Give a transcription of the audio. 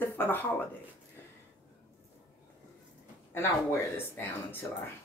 For the holiday. And I'll wear this down until I